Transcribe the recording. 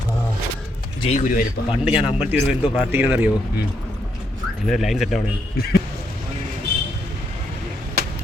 ജയ് ഗുരുവായൂരപ്പ. പണ്ട് ഞാൻ അമ്പലത്തിൽ വരുമ്പോൾ എന്തോ പ്രാർത്ഥിക്കുന്നറിയോ? അങ്ങനെ ലൈൻ സെറ്റ് ആവണേ.